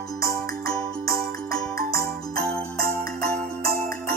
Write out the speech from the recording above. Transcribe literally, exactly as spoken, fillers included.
(no speech)